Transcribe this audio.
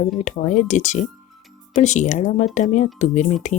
Favourite હોય જ છે, પણ શિયાળામાં તમે આ તુવેર મેથી.